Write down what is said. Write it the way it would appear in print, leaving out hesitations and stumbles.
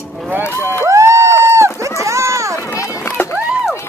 All right, guys. Woo! Good job! Woo!